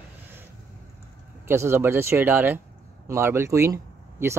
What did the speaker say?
कैसा ज़बरदस्त शेड आ रहा है मार्बल क्वीन। ये।